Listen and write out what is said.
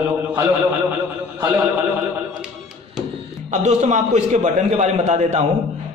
Hello hello hello hello. अब दोस्तों मैं आपको इसके बटन के बारे में बता देता हूँ।